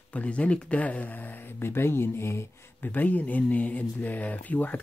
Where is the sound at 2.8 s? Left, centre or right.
Left.